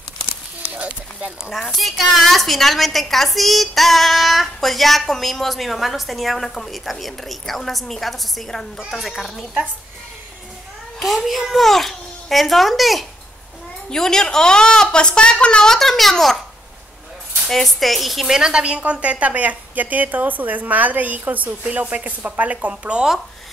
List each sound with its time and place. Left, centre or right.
0.7 s speech: right
1.5 s a woman's voice: centre
11.0 s a woman's voice: centre
17.5 s a woman's voice: centre